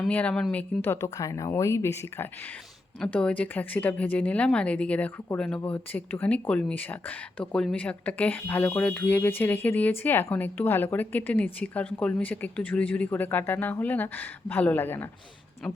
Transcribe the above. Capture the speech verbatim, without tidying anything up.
আমি আর আমার মেয়ে কিন্তু অত খায় না, ওই বেশি খায়। তো ওই যে খ্যাকসিটা ভেজে নিলাম। আর এদিকে দেখো করে নেবো হচ্ছে একটুখানি কলমি শাক। তো কলমি শাকটাকে ভালো করে ধুয়ে বেছে রেখে দিয়েছি, এখন একটু ভালো করে কেটে নিচ্ছি, কারণ কলমি শাক একটু ঝুরি ঝুরি করে কাটা না হলে না ভালো লাগে না।